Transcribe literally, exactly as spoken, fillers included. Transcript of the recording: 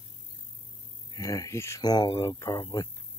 Yeah, he's small though, probably.